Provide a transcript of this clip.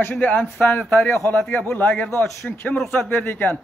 Shunday antisanitariya holatiga bu lagerni ochish uchun kim ruxsat berdi ekan?